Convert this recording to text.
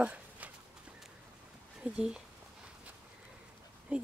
Vidí.